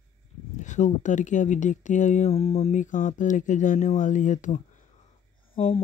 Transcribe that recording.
सो उतर के अभी देखते हैं अभी हम मम्मी कहाँ पे लेके जाने वाली है। तो ओ।